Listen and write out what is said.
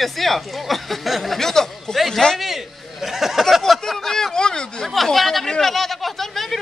Assim, ó. Meu Deus. Ei, Jamie! Tá cortando mesmo, oh meu Deus. Tá cortando, tá brincando, tá cortando mesmo.